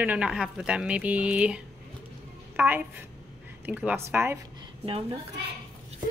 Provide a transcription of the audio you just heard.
No, not half of them, maybe five. I think we lost five. No, no.